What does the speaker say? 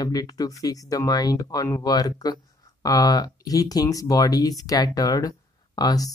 Ability to fix the mind on work. He thinks body is scattered.